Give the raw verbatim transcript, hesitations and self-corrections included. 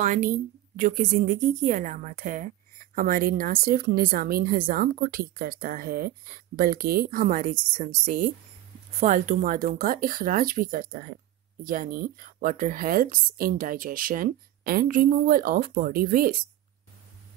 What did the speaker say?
पानी जो कि ज़िंदगी की अलामत है, हमारे ना सिर्फ निज़ाम इंहज़ाम को ठीक करता है बल्कि हमारे जिस्म से फ़ालतू मादों का अखराज भी करता है, यानी water helps in digestion and removal of body waste.